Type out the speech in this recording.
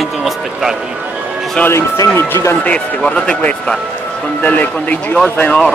Uno spettacolo. Ci sono delle insegne gigantesche, guardate questa, con dei gyoza enormi.